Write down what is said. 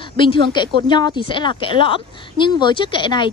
Bình thường kệ cột nho thì sẽ là kệ lõm, nhưng với chiếc kệ này.